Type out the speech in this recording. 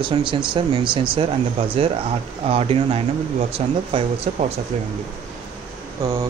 Ultrasonic sensor, MEMS sensor and the buzzer Arduino Nano will works on the 5 volts of power supply only.